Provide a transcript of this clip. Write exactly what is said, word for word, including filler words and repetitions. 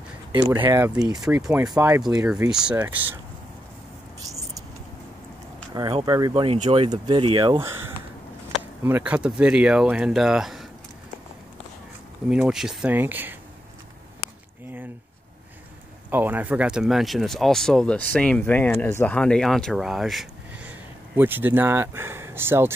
It would have the three point five liter V six. All right, I hope everybody enjoyed the video. I'm gonna cut the video and uh, let me know what you think. And oh, and I forgot to mention, it's also the same van as the Hyundai Entourage, which did not sell